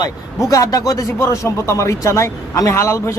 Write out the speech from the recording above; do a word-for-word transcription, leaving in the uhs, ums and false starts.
ভাই, বুকে হাতটা কইতেছি, বড় সম্পদ আমার ইচ্ছা নাই, আমি হালাল।